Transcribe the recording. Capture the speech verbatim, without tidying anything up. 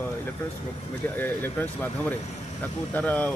Electronics media electronics ମାଧ୍ୟମରେ ତାକୁ ତାର।